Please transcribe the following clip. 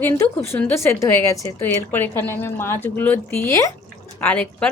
কিন্তু খুব সুন্দর সেদ্ধ হয়ে গেছে। তো এরপর এখানে আমি মাছগুলো দিয়ে আরেকবার।